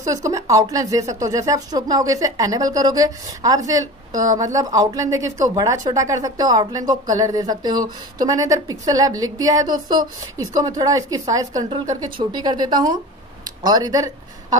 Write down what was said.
इसको मैं आउटलाइन दे सकता हूँ। जैसे आप स्ट्रोक में आओगे, इसे एनेबल करोगे, आप इसे मतलब आउटलाइन देके इसको बड़ा छोटा कर सकते हो, आउटलाइन को कलर दे सकते हो। तो मैंने इधर पिक्सल लैब लिख दिया है दोस्तों। इसको मैं थोड़ा इसकी साइज कंट्रोल करके छोटी कर देता हूँ और इधर।